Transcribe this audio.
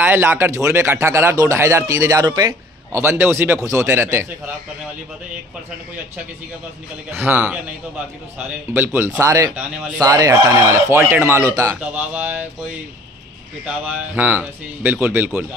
आए लाकर झोल में इकट्ठा करा 2-2.5 हजार 3,000 रुपये और बंदे उसी में खुश होते रहते हैं। पैसे खराब करने वाली बात है, 1% कोई अच्छा किसी के पास निकल गया, हाँ। नहीं तो बाकी तो सारे बिल्कुल सारे हटाने वाले फॉल्टेड माल होता है, दबा हुआ है, कोई पिटा हुआ है। हाँ बिल्कुल बिल्कुल।